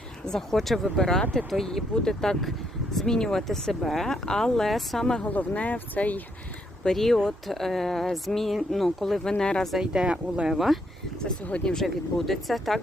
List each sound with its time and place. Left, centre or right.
0.3 s speech: centre
5.2 s speech: left
6.9 s speech: centre
9.4 s speech: centre
9.8 s speech: right
10.5 s speech: centre
11.8 s speech: centre